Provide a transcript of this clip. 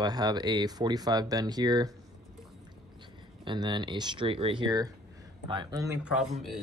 I have a 45 bend here and then a straight right here. My only problem